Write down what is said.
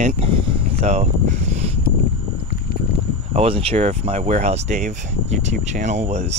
So I wasn't sure if my Warehouse Dave YouTube channel was.